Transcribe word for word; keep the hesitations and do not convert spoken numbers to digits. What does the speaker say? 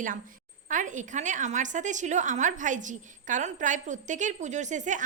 আর এখানে আমার সাথে ছিল আমার ভাইঝি, কারণ প্রায় প্রত্যেকের পুজোর শেষে।